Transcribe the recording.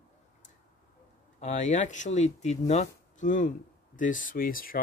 I actually did not prune this Swiss